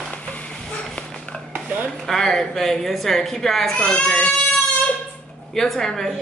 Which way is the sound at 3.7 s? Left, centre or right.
Left.